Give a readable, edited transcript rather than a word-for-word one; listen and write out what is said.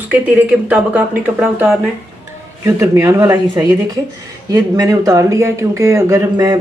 उसके तीरे के मुताबिक आपने कपड़ा उतारना है। जो दरमियान वाला हिस्सा, ये देखें, ये मैंने उतार लिया है क्योंकि अगर मैं